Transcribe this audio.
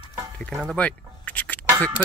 Take another bite. Click, click.